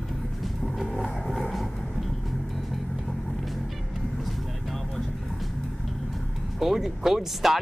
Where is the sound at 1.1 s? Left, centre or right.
Centre.